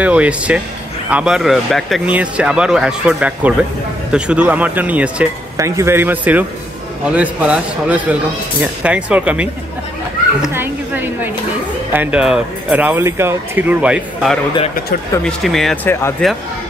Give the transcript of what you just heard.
ও এসছে, আবার bag tag নিয়ে এসছে, আবার ও অ্যাশফোর্ড ব্যাক করবে, তো শুধু আমার জন্যই এসছে। Thank you very much Thiru. Always Palash, always welcome. Thanks for coming. Thank you for inviting us. And Ravalika থিরুর wife, আর ওদের একটা ছোট্ট মিষ্টি মেয়ে আছে আধ্যা।